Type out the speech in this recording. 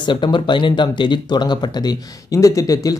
September 15ஆம் தேதி தொடங்கப்பட்டது. இந்த திட்டத்தில்